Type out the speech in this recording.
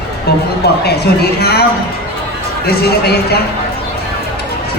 ผมมือบอกแปะสวัสดีครับ ได้ซื้อกันไปยังจ๊ะ